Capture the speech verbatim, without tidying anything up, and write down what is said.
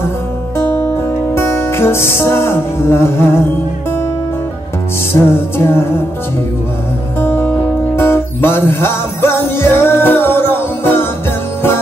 Kesalahan setiap jiwa. Marhaban ya Ramadan.